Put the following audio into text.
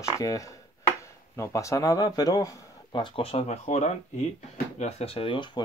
Que no pasa nada, pero las cosas mejoran y gracias a Dios pues.